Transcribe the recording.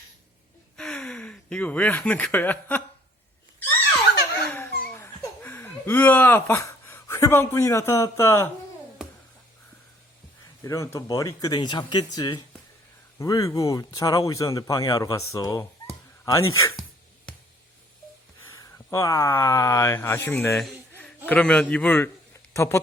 이거 왜 하는 거야? 으아, 회방꾼이 나타났다. 이러면 또 머리끄댕이 잡겠지. 왜 이거 잘하고 있었는데 방해하러 갔어? 아니, 와, 아쉽네. 그러면 이불 덮어.